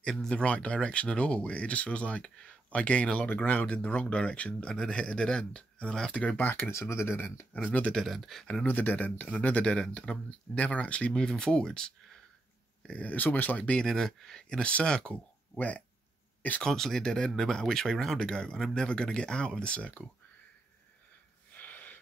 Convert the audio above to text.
in the right direction at all. It just feels like I gain a lot of ground in the wrong direction and then hit a dead end. And then I have to go back and it's another dead end and another dead end and another dead end and another dead end. And I'm never actually moving forwards. It's almost like being in a circle where it's constantly a dead end no matter which way round I go, and I'm never going to get out of the circle.